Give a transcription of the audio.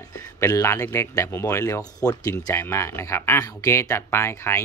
เป็นร้านเล็กๆ แต่ผมบอกได้เลยว่าโคตรจริงใจมากนะครับอ่ะโอเค จัดไปใคร